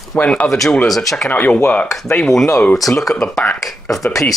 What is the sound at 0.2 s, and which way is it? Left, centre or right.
Speech, centre.